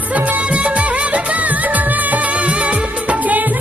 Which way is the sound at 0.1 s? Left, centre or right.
Right.